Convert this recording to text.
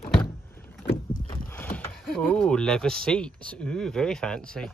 Oh, leather seats. Ooh, very fancy.